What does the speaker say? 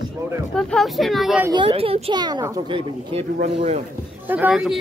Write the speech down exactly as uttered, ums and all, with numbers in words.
We're posting on your YouTube channel. That's okay, but you can't be running around. We're going.